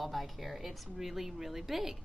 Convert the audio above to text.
Back here. It's really, really big.